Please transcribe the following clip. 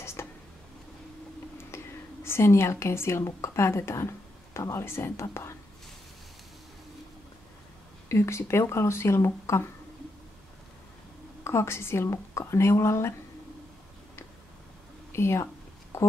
Sen jälkeen silmukka päätetään tavalliseen tapaan. Yksi peukalosilmukka, kaksi silmukkaa neulalle ja